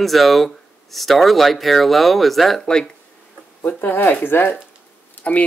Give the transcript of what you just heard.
Enzo Starlight Parallel. Is that like, what the heck? Is that, I mean,